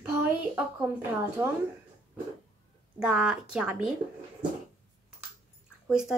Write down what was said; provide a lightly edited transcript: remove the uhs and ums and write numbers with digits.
Poi ho comprato da Kiabi questa